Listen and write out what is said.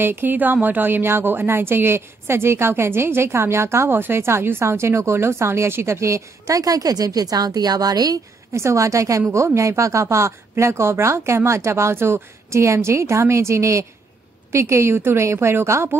ခီးသွားမော်တော်ယာဉ်များကို အနိုင်ကျင့်၍ဆက်ကြေးကောက်ခံခြင်း၊ရိက္ခာများကားပေါ်ဆွဲချယူဆောင်ခြင်းတို့ကို လှုပ်ဆောင်လျက်ရှိသဖြင့် တိုက်ခိုက်ခဲ့ခြင်းဖြစ်ကြောင်းသိရပါသည်။အဆိုပါတိုက်ခိုက်မှုကို မြိုင်ပကဖ Black Cobra ကမ္မတပ်ပေါင်းစု DMG ဒါမင်ကြီးနှင့် PKU သူရိန်အဖွဲ့တို့က ပူး